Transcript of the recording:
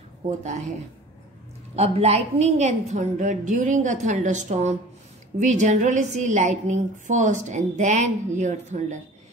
होता है। अब lightning and thunder. During a thunderstorm we generally see lightning first and then hear thunder.